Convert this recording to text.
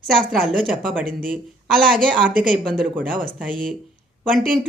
శాస్త్రాల్లో చెప్పబడింది. అలాగే ఆర్థిక ఇబ్బందులు కూడా వస్తాయి. వంటింట్లో.